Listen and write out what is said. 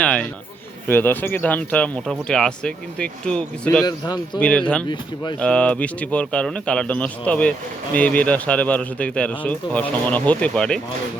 প্রিয় দর্শক, এই ধানটা মোটামুটি আছে, কিন্তু একটু কিছুটা বিলের ধান, বৃষ্টি পড়ার কারণে কালারটা নষ্ট। তবে মেবি এটা 1250 থেকে 1300 হওয়ার সম্ভাবনা হতে পারে।